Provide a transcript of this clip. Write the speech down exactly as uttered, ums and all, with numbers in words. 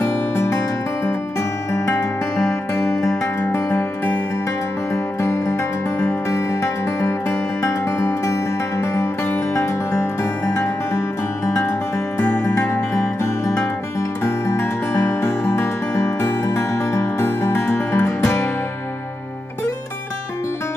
(no speech)